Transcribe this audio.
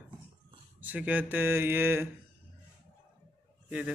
इसे कहते हैं ये।